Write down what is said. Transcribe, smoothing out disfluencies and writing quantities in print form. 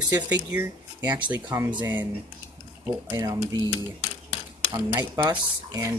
Figure. He actually comes in the Knight Bus and